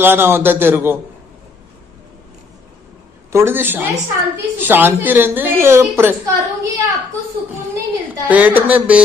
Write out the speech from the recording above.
गाना होता है तेरे को। थोड़ी सी शांति शांति रहने करूंगी, आपको सुकून नहीं मिलता है। पेट में।